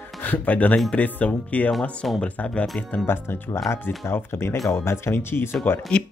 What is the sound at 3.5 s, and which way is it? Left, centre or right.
Speech, left.